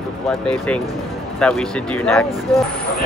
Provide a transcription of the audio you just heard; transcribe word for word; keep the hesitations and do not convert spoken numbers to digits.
What they think that we should do next.